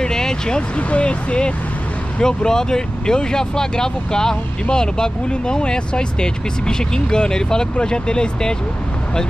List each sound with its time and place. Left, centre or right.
0.0 s vehicle: centre
0.7 s speech: left
2.1 s speech: centre